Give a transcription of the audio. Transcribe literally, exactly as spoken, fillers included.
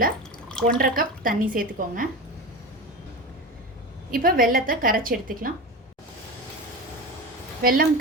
ஒன்றரை கப் தண்ணி சேர்த்துக்கோங்க. இப்போ வெல்லத்தை கரைச்சி எடுத்துக்கலாம். வெல்லம்.